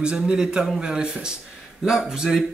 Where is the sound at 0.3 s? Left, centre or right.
Centre.